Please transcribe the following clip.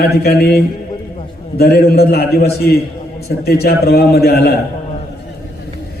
ठिकाणी दरे डोंगरातला आदिवासी सत्तेच्या प्रवाहामध्ये आला.